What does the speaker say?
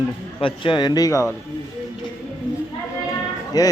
పచ్చ ఎండి కావాలి. ఏ.